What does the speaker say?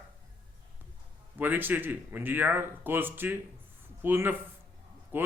परीक्षेची, म्हणजे या कोर्सची पूर्ण.